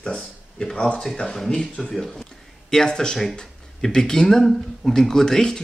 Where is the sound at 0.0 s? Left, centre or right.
Centre.